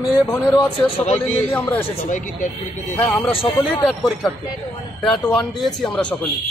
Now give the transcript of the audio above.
মেয়ে বোনেরও আছে, সকলে মিলিয়ে আমরা এসেছি। হ্যাঁ, আমরা সকলেই ট্যাট পরীক্ষার্থী, ট্যাট 1 দিয়েছি আমরা সকলেই।